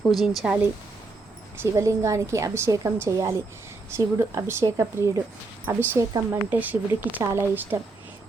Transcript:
పూజించాలి. శివలింగానికి అభిషేకం చేయాలి. శివుడు అభిషేక ప్రియుడు. అభిషేకం అంటే శివుడికి చాలా ఇష్టం.